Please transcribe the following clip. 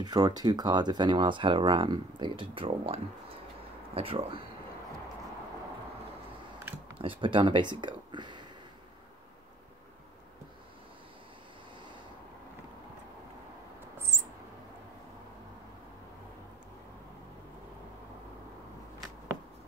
Draw 2 cards. If anyone else had a ram, they get to draw 1. I draw. I just put down a basic goat.